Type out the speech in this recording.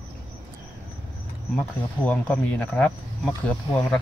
มะเขือพวงก็มีนะครับมะเขือพวงรา